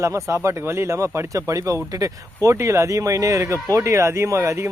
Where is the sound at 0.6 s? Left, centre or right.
Right.